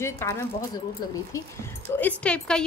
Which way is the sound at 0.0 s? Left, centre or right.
Centre.